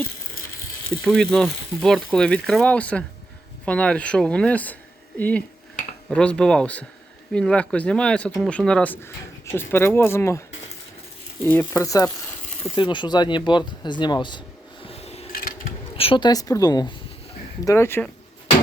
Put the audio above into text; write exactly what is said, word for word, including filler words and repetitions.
Відповідно, борт, коли відкривався, фонарь йшов вниз і розбивався. Він легко знімається, тому що не раз щось перевозимо і прицеп потрібно, щоб задній борт знімався. Що тесть придумав? До речі,